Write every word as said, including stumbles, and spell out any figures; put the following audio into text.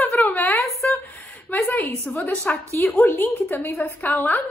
Promessa. Mas é isso, vou deixar aqui, o link também vai ficar lá no